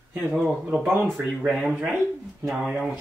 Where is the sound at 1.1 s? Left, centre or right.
Centre.